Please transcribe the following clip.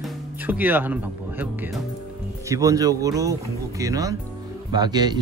초기화하는 방법 해볼게요. 기본적으로 궁극기는 마계.